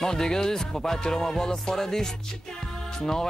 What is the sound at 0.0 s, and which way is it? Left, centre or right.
Music, centre.